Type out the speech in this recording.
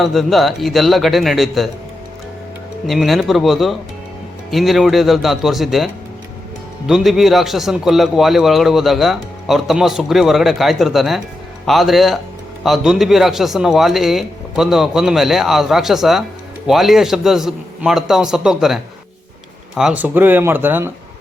ಇದೆಲ್ಲ ಘಟನೆ ನಡೆಯುತ್ತೆ. ನಿಮ್ಗೆ ನೆನಪಿರ್ಬೋದು, ಹಿಂದಿನ ವಿಡಿಯೋದಲ್ಲಿ ನಾನು ತೋರಿಸಿದ್ದೆ. ದುಂದುಬಿ ರಾಕ್ಷಸನ ಕೊಲ್ಲಕ್ಕೆ ವಾಲಿ ಒಳಗಡೆ ಹೋದಾಗ ಅವ್ರ ತಮ್ಮ ಸುಗ್ರೀವ ಹೊರಗಡೆ ಕಾಯ್ತಿರ್ತಾನೆ. ಆದರೆ ಆ ದುಂದುಬಿ ರಾಕ್ಷಸನ ವಾಲಿ ಕೊಂದ ಮೇಲೆ ಆ ರಾಕ್ಷಸ ವಾಲಿಯ ಶಬ್ದ ಮಾಡ್ತಾ ಅವ್ನು ಸತ್ತೋಗ್ತಾನೆ. ಆಗ ಸುಗ್ರೀವ ಏನು ಮಾಡ್ತಾನೆ?